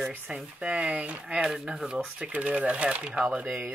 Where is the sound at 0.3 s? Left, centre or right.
Centre.